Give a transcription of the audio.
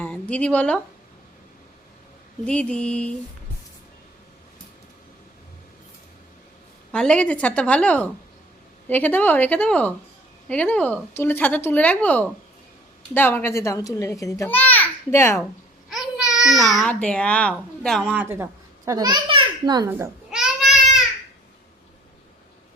হ্যাঁ, দিদি বলো, দিদি। ভালো লেগেছে ছাতা? ভালো? রেখে দেবো, রেখে দেবো, রেখে দেবো। তুলে ছাতা তুলে রাখবো? দাও আমার কাছে দাও, আমি তুলে রেখে দিই। দাও, দাও না, দাও, দাও আমার হাতে দাও ছাতা, দাও। না না, দাও।